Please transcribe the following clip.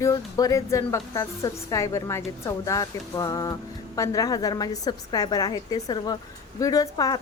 Video बरेच जण बघतात. सबस्क्रायबर माझे 14 ते 15 हजार माझे सबस्क्रायबर आहेत. ते सर्व व्हिडिओज पाहतात.